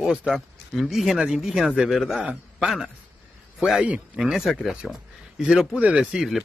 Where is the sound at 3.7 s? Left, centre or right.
Centre.